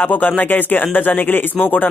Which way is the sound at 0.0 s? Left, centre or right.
Left.